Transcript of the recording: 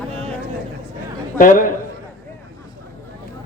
तर.